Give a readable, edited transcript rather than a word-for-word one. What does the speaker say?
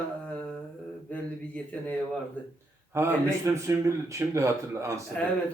Belli bir yeteneği vardı. Ha, Müslüm Sümbül şimdi hatırla ansızın. Evet.